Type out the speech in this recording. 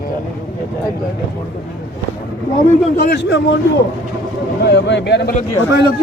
2440 રૂપિયા મોંઘું. ભાઈ, બે નંબર લખીએ. ભાઈ.